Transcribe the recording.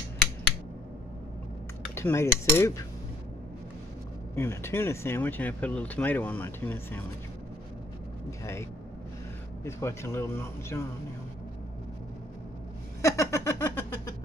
Tomato soup and a tuna sandwich, and I put a little tomato on my tuna sandwich. Okay. Just watching a little Elton John now.